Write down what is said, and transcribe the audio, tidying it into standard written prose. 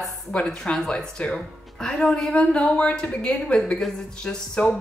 That's what it translates to. I don't even know where to begin with because it's just so